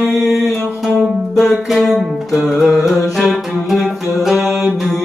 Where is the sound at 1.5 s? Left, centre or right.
Centre.